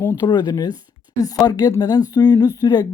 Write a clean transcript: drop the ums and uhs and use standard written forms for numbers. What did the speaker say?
Kontrol ediniz. Siz fark etmeden suyunuz sürekli